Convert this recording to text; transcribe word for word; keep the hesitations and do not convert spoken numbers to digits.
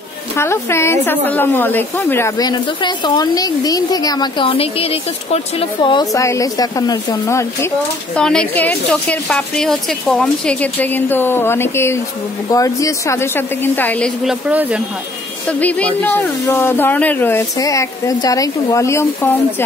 Hello friends, আসসালামু আলাইকুম, আমি রাবেয়া। তো ফ্রেন্ডস, অনেক দিন থেকে আমাকে অনেকেই রিকোয়েস্ট করছিল ফলস আইল্যাশ দেখানোর জন্য আর কি। তো অনেকের চোখের পাপড়ি হচ্ছে কম, সেক্ষেত্রে কিন্তু অনেকে গর্জিয়াস সাজের সাথে কিন্তু আইল্যাশগুলো প্রয়োজন হয়। তো বিভিন্ন ধরনের রয়েছে, এক যারা একটু ভলিউম কম।